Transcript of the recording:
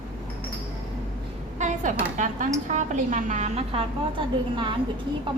ในส่วนของการตั้งค่าปริมาณน้ำนะคะ ก็จะดึงน้ำอยู่ที่ประ